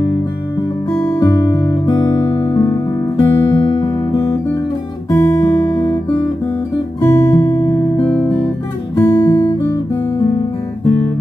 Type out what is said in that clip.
(no speech)